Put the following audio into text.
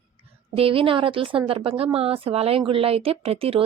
దేవీ నవరాత్రుల సందర్భంగా మా శివాలయం గుడిలో అయితే ప్రతిరోజు.